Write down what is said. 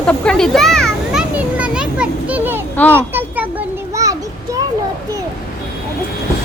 ತಪ್ಕೊಂಡಿದ್ದು. ಅಮ್ಮ, ನಿನ್ ಮನೆಗೆ ಬರ್ತೀನಿ. ತಗೊಂಡಿವ, ಅದಕ್ಕೆ ನೋಡ್ತೀನಿ. ಅದಕ್ಕೆ.